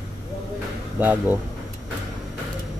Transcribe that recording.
Bago.